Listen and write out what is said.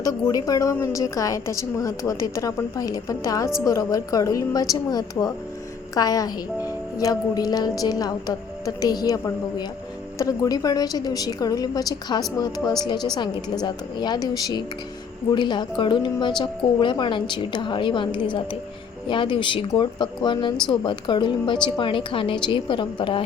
आता गुढीपाडवा म्हणजे काय, त्याचे महत्त्व ते तर आपण पाहिले, पण त्याचबरोबर कडुलिंबाचे महत्त्व काय आहे या गुढीला जे लावतात तर तेही आपण बघूया. तर गुढीपाडव्याच्या दिवशी कडुलिंबाचे खास महत्त्व असल्याचे सांगितलं जातं. या दिवशी गुढीला कडुलिंबाच्या कोवळ्या पानांची डहाळी बांधली जाते. या दिवशी गोड पक्वान्नांसोबत कडुलिंबाची पाने खाण्याचीही परंपरा आहे.